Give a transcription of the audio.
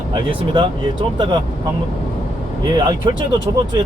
알겠습니다. 예, 좀 이따가 방문. 예, 아, 결제도 저번 주에.